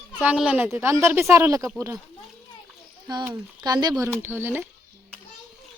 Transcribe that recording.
चांगलं नाही ते अंदर बी सारवलं का पुरं? हां, कांदे भरून ठेवले नाही.